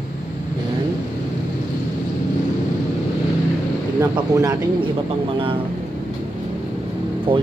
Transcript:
Yan. Tignan pa po natin yung iba pang mga.